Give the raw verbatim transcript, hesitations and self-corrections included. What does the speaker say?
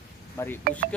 మరి ఉష్క.